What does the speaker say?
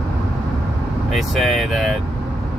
They say that